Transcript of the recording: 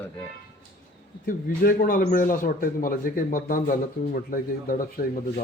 इथे विजय कोणाला मिळेल असं वाटतंय तुम्हाला? जे काही मतदान झालं, तुम्ही म्हटलंय की दडपशाहीमध्ये झालं.